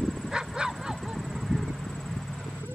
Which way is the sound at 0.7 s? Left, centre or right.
Centre.